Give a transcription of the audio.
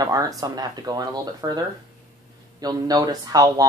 Aren't, so I'm gonna have to go in a little bit further. You'll notice how long.